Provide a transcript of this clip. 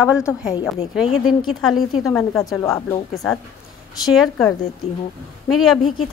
चावल तो है ही। अब देख रहे हैं ये दिन की थाली थी तो मैंने कहा चलो आप लोगों के साथ शेयर कर देती हूँ। मेरी अभी की।